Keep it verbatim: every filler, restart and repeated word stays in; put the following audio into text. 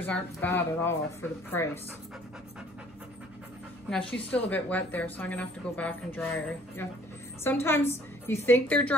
Aren't bad at all for the price. Now she's still a bit wet there, so I'm gonna have to go back and dry her. Yeah. Sometimes you think they're dry.